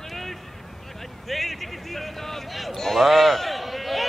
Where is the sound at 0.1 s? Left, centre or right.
Centre.